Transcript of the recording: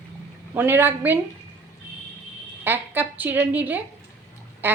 মনে রাখবেন, 1 কাপ চিড়ে নিলে।